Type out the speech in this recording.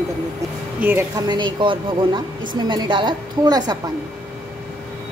कर लेते हैं। ये रखा मैंने एक और भगोना, इसमें मैंने डाला थोड़ा सा पानी।